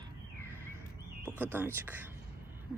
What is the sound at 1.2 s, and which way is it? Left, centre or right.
Speech, centre.